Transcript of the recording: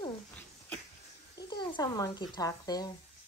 You're doing some monkey talk there.